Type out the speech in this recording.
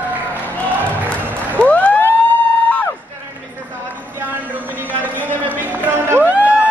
Mr. and Mrs. Aditya and Rukmini garu, give them a big round of applause.